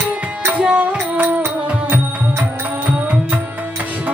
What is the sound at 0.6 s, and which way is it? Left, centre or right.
Music, right.